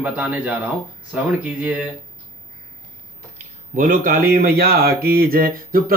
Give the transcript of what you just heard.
बताने जा रहा हूं, श्रवण कीजिए। बोलो काली मैया की जय। जो।